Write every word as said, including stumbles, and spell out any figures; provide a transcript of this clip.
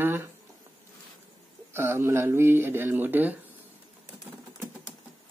Uh, melalui E D L mode.